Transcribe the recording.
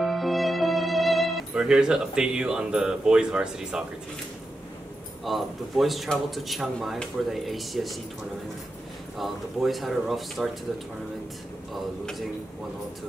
We're here to update you on the boys varsity soccer team. The boys traveled to Chiang Mai for the ACSC tournament. The boys had a rough start to the tournament, losing 1-0 to